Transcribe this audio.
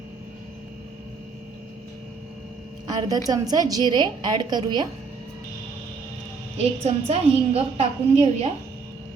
अर्धा चमचा जिरे ॲड करूया. 1 चमचा हिंग टाकून घेऊया.